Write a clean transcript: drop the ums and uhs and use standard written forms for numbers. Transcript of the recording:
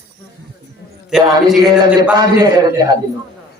আমি জিগাইলাম যে বাবিরে খেলে টাকা দিল।